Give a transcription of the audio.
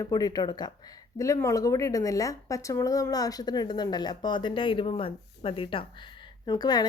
പൊടി ഇട്ട് കൊടുക്കാം. ഇതിൽ മുളക് പൊടി ഇടുന്നില്ല, പച്ചമുളക് നമ്മൾ ആവശ്യത്തിന് ഇടുന്നുണ്ടല്ലോ, അപ്പോൾ അതിന്റെ എരിവ് മതി കേട്ടോ. നമുക്ക് വേണമെങ്കിൽ.